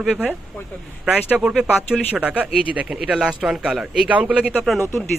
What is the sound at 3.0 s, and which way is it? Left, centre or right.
Speech, centre.